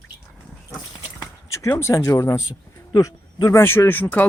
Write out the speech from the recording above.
Çıkıyor mu sence oradan su? Dur. Dur ben şöyle şunu kaldır.